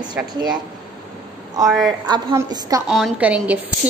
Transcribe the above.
रख लिया है और अब हम इसका ऑन करेंगे।